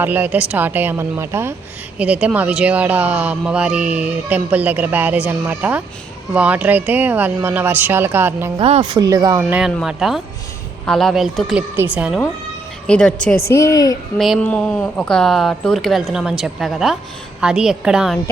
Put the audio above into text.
కార్లో అయితే స్టార్ట్ అయ్యామన్నమాట. ఇదైతే మా విజయవాడ అమ్మవారి టెంపుల్ దగ్గర బ్యారేజ్ అనమాట. వాటర్ అయితే మొన్న వర్షాల కారణంగా ఫుల్గా ఉన్నాయన్నమాట. అలా వెళ్తూ క్లిప్ తీశాను. ఇది వచ్చేసి మేము ఒక టూర్కి వెళ్తున్నామని చెప్పా కదా, అది ఎక్కడ అంటే.